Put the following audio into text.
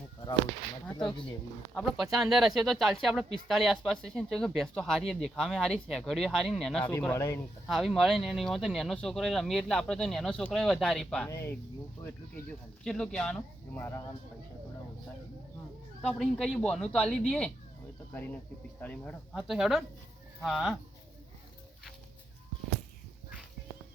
કરાવું છે. મારે કેટલા સુધી લેવી છે? આપણે 50 અંદર હશે તો ચાલશે. આપણે 45 આસપાસ હશે ને તો કે ભેંસ તો હારી છે, દેખાવે હારી છે, ઘડીએ હારી ને નેનો છોકરો આવી મળે નહીં. આવી મળે ને નહીં તો નેનો છોકરો રમીએ એટલે આપણે તો નેનો છોકરો વધારે પા. તમે હું તો એટલું કહેજો ખાલી. કેટલું કહેવાનું? કે મારા હાલ પૈસા થોડા ઓછા છે. તો આપણે એમ કરીએ, બોનું તો આલી દઈએ. હવે તો કરી નાખ્યું 45 હેડો. હા તો હેડો ને. હા.